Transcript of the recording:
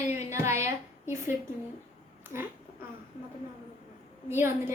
വിന്നറായ ഈ ഫ്ലിപ്പ് നീ. ആ, എന്നാ പിന്നെ അവിടെ പോവാം. നീ വന്നില്ല.